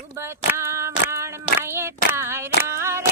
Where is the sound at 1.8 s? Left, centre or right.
Centre.